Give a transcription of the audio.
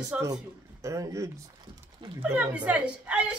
Insult you. Eh, yeah. Who be that one What do you be now? saying? I